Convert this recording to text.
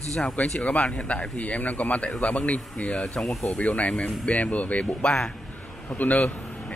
Xin chào quý anh chị và các bạn, hiện tại thì em đang có mặt tại Giá Bắc Ninh. Thì trong khuôn khổ video này bên em vừa về bộ 3 Fortuner.